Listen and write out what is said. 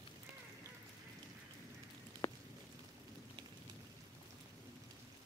(no speech)